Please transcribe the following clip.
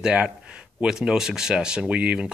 That with no success, and we even